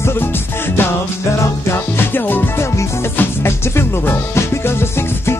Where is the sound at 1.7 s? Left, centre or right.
Left.